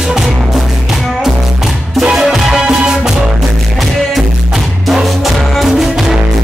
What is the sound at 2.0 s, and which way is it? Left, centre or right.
Music, centre.